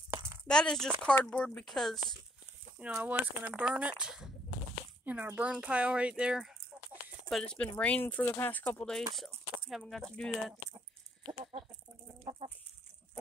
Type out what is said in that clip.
That is just cardboard because, you know, I was going to burn it in our burn pile right there. But it's been raining for the past couple days, so I haven't got to do that.